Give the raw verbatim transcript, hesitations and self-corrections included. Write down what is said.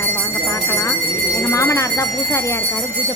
வாங்க பார்க்கலாம். எங்கள் மாமனார் தான் பூசாரியாக இருக்கார், பூஜை.